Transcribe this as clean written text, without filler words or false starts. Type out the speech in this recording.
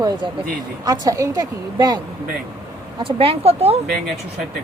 হয়ে যাবে। জি জি। আচ্ছা, এইটা কি ব্যাংক? ব্যাংক। আচ্ছা, ব্যাংক কত? ব্যাংক 160 টাকা।